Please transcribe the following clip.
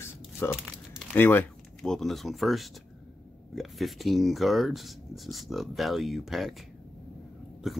So anyway, we'll open this one first. We got 15 cards. This is the value pack. Looking